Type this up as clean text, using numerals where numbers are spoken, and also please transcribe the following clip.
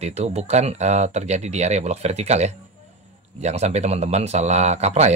Itu bukan terjadi di area blok vertikal ya. Jangan sampai teman-teman salah kaprah ya.